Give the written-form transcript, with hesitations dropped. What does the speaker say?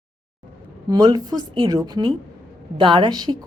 মলফুজ ই রুকনি, দারা।